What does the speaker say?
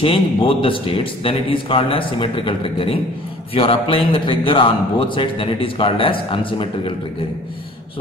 Change both the states, then it is called as symmetrical triggering. If you are applying the trigger on both sides, then it is called as unsymmetrical triggering.